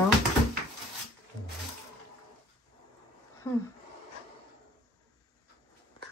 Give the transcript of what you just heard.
Huh.